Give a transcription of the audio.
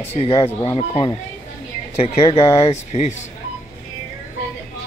See you guys around the corner. Take care, guys. Peace.